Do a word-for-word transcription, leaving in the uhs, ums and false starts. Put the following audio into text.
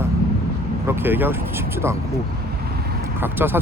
그렇게 얘기하고 싶지도 않고 각자 사.